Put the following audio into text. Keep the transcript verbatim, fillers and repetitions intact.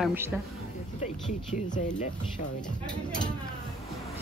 Vermişler. Fiyatı da iki iki yüz elli şöyle.